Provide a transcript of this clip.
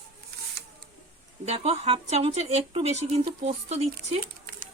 দেখো হাফ চামচের একটু বেশি কিন্তু পোস্ত দিচ্ছি।